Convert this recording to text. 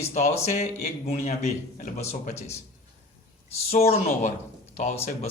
તો આવશે 1 ગુણ્યા 2 એટલે 225. 16નો વર્ગ તો આવશે.